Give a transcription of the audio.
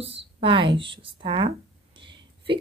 Baixos, tá?